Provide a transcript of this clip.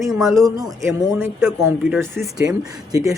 মানে হলো এমন একটা কম্পিউটার সিস্টেম যেটা